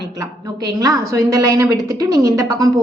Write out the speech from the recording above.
பண்ணிக்கலாம். ஓகேங்களா? ஸோ இந்த லைனை எடுத்துட்டு நீங்கள் இந்த பக்கம்.